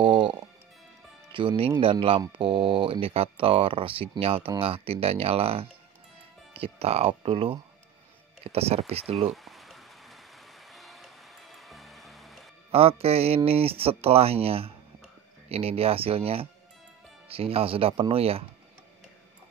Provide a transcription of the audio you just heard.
Tuning dan lampu indikator sinyal tengah tidak nyala, kita off dulu, kita servis dulu. Oke, ini setelahnya, ini dia hasilnya, sinyal sudah penuh ya.